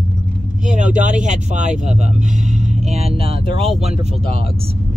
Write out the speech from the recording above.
You know, Dottie had 5 of them, and they're all wonderful dogs.